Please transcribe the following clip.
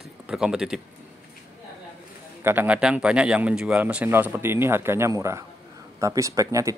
berkompetitif. Kadang-kadang banyak yang menjual mesin roll seperti ini harganya murah, tapi speknya tidak.